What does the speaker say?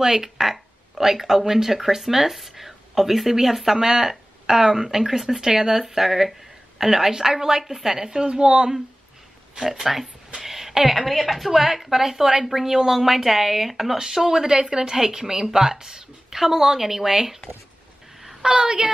Like a winter Christmas. Obviously we have summer and Christmas together, so I don't know, I like the scent. It feels warm, so it's nice. Anyway, I'm gonna get back to work, but I thought I'd bring you along my day. I'm not sure where the day's gonna take me, but come along anyway. Hello again.